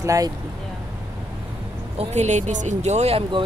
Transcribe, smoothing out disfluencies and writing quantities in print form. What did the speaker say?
Slide. Yeah. Okay, ladies, enjoy. I'm going.